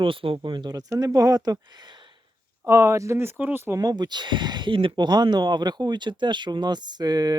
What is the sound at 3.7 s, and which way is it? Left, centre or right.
Speech, right.